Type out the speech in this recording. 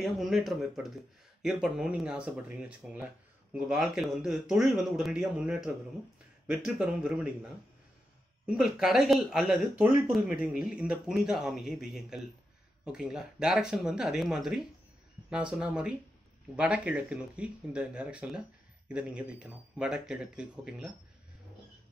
முன்னேற்றம் ஏற்படணும்னு நீங்கள் ஆசைப்படுறீங்கன்னு வச்சுக்கோங்களேன். உங்கள் வாழ்க்கையில் வந்து தொழில் வந்து உடனடியாக முன்னேற்றம் பெறணும், வெற்றி பெறணும் விரும்புனீங்கன்னா உங்கள் கடைகள் அல்லது தொழில் புரியும் இடங்களில் இந்த புனித ஆமையை வையுங்கள். ஓகேங்களா? டைரக்ஷன் வந்து அதே மாதிரி நான் சொன்ன மாதிரி வடகிழக்கு நோக்கி இந்த டைரக்ஷனில் இதை நீங்கள் வைக்கணும். வடகிழக்கு. ஓகேங்களா?